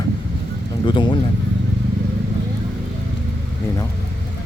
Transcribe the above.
ลองดูตรงนู้นกัน นี่เนาะ